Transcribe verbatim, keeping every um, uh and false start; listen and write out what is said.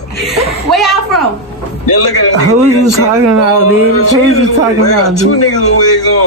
Where y'all from? Then look at a nigga. Who's you talking about, bitch? Who's you talking about, bitch? Two niggas with wigs on.